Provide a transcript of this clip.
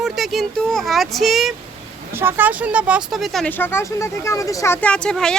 মুহূর্তে কিন্তু আছি সকাল সন্ধ্যা বস্ত্রবিতানে। সকাল সন্ধ্যা থেকে আমাদের সাথে আছে ভাইয়া।